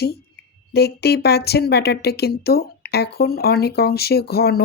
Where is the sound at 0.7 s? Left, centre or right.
Left.